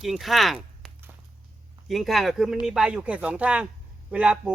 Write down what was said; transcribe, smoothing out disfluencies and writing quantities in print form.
กิ่งข้าง กิ่งข้างก็คือมันมีใบอยู่แค่สองทาง เวลาปลูก